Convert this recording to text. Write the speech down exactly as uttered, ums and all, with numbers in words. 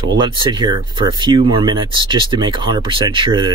So we'll let it sit here for a few more minutes just to make a hundred percent sure that